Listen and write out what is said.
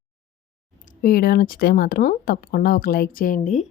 Video నచ్చితే మాత్రం తప్పకుండా ఒక లైక్ చేయండి.